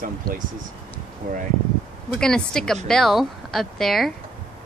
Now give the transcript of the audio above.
Some places where We're gonna stick a bell up there.